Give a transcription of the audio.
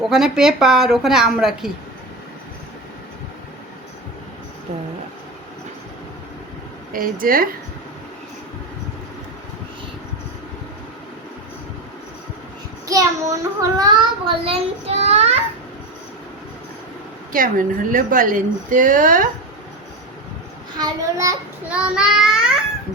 ওখানে পেপার, ওখানে আম রাখি। তো এই যে কেমন হলো বলেন তো? কেমন হলো বলেন তো? ভালো লাগলো না?